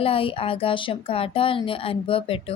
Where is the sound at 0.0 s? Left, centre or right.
Left.